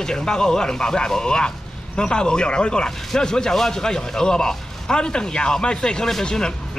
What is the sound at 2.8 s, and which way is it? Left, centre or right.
Speech, centre.